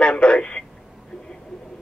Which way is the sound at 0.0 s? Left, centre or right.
Left.